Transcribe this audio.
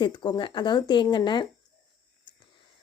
சேர்த்துக்கோங்க. அதாவது தேங்காய்.